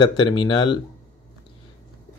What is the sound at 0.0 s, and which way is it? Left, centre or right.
Speech, centre.